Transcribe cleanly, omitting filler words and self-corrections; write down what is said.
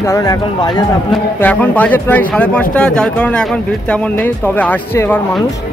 কারণ এখন বাজে আপনার, তো এখন বাজে প্রায় 5:30, যার কারণে এখন ভিড় তেমন নেই, তবে আসছে এবার মানুষ।